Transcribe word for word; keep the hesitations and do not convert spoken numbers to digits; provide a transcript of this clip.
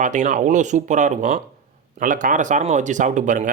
பார்த்தீங்கன்னா அவ்வளோ சூப்பராக இருக்கும். நல்லா காரசாரமாக வச்சு சாப்பிட்டு பாருங்கள்.